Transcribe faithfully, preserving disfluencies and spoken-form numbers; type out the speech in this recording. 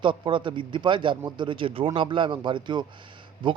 তৎপরতা বৃদ্ধি পায়, যার মধ্যে রয়েছে ড্রোন হামলা এবং ভারতীয়।